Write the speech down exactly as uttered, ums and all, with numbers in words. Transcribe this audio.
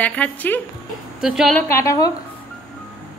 দেখাচ্ছি। তো চলো কাটা হোক।